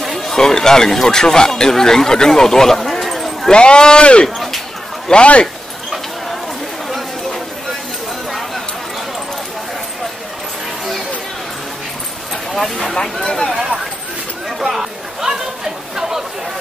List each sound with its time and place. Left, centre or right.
0.0 s speech: centre
3.4 s speech: left
12.5 s speech: centre
12.9 s speech: centre
14.6 s chatter: centre